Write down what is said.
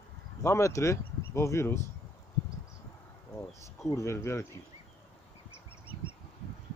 2 metry, bo wirus. O, skurwiel wielki.